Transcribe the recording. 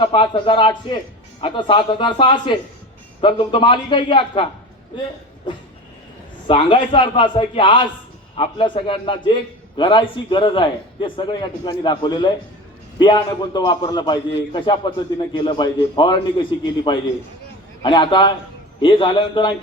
5800, आता 7600, तर तुमचं मालिक आहे की अख्खा. म्हणजे सांगायचा अर्थ असा आहे की आज आपल्या सगळ्यांना जे करायची गरज आहे ते सगळं या ठिकाणी दाखवलेलं आहे. बियाणं कोणतं वापरलं पाहिजे, कशा पद्धतीनं केलं पाहिजे, फवारणी कशी केली पाहिजे. आणि आता हे झाल्यानंतर आणखी.